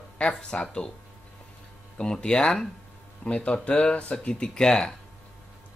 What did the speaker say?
F1. Kemudian metode segitiga.